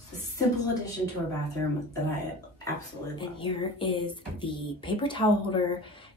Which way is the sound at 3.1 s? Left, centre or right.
Centre.